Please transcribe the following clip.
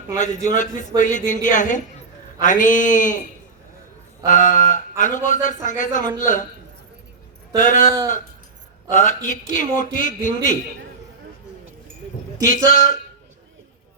माझ्या जीवनातलीच पहिली दिंडी आहे आणि अनुभव जर सांगायचा म्हटलं तर इतकी मोठी दिंडी, तिचं.